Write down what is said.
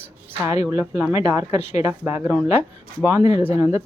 சாரீ உள்ள ஃபுல்லாமே darker shade of பேக்ரவுண்டில் பாந்தினி டிசைன் வந்து.